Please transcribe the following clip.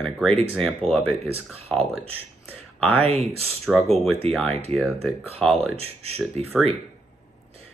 And a great example of it is college. I struggle with the idea that college should be free.